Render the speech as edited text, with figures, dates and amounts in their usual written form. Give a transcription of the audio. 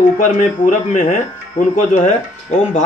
ऊपर में पूरब में है, उनको जो है ओम।